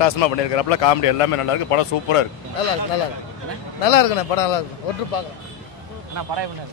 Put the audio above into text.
அட்டகாசமாக பண்ணியிருக்கிறாப்புல. காமெடி எல்லாமே நல்லா இருக்கு. படம் சூப்பராக இருக்கு. நல்லா இருக்கு, நல்லா இருக்கு, நல்லா இருக்குண்ணே படம் நல்லா இருக்கு. ஒற்று பார்க்கலாம். அண்ணா படம் எப்படி?